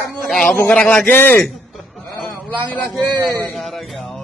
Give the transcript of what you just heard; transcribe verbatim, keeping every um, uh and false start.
Kamu ngerang lagi. Nah, ulangi lagi.